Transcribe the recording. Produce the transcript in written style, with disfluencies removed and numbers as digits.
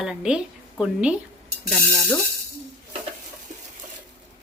అండి కొన్ని ధనియాలు.